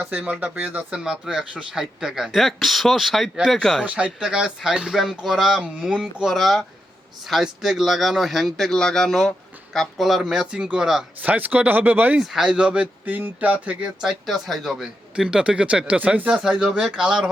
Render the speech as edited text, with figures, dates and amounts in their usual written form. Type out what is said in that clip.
কাছে এই মালটা পেয়ে যাচ্ছেন মাত্র 160 টাকায়। 160 টাকায়। 160 টাকায় সাইড ব্যান্ড করা, মুন করা, সাইজ টেক লাগানো, হ্যাংটেক লাগানো, কাপ কলার ম্যাচিং করা। সাইজ কয়টা হবে ভাই? সাইজ হবে 3টা থেকে 4টা সাইজ হবে। 3টা থেকে 4টা সাইজ। 3টা সাইজ হবে, কালার।